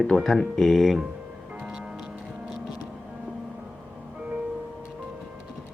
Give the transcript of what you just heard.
ตัวท่านเอง